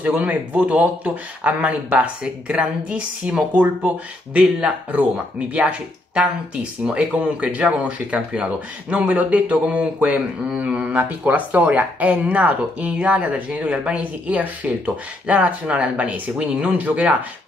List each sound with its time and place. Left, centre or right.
0.0 s speech: right